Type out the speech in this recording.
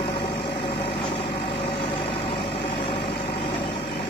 (no speech)